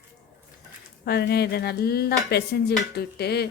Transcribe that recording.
பாருங்கள், இதை நல்லா பிசைஞ்சு விட்டுட்டு.